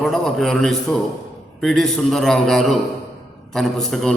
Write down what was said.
కూడా ఒక వివరణ ఇస్తూ పిడి సుందర్రావు గారు తన పుస్తకంలో.